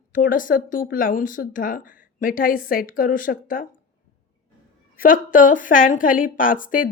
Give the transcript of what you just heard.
थोडंसं तूप लावूनसुद्धा मिठाई सेट करू शकता. फक्त फॅनखाली 5 ते